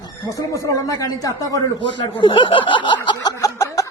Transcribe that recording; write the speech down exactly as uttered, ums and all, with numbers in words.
ముసలి ముసలి ఉన్న కాడి నుంచి అత్తాకోడళ్ళు పోట్లాడుకుంటున్నారు. పోట్లాడుకుంటే.